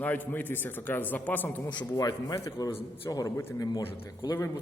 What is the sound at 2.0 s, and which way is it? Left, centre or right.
A man's voice, left.